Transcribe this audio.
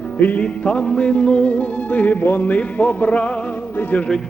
Літа минули, вони побрались, життя.